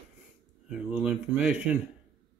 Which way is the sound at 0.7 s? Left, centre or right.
Centre.